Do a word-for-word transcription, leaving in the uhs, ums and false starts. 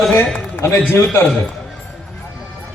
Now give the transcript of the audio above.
છે અને જીવતર છે.